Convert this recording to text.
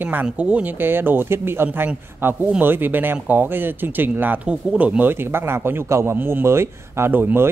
Màn cũ, những cái đồ thiết bị âm thanh cũ mới, vì bên em có cái chương trình là thu cũ đổi mới, thì các bác nào có nhu cầu mà mua mới, đổi mới.